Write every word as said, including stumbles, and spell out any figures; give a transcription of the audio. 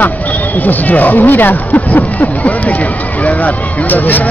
Esto es su trabajo. Y mira.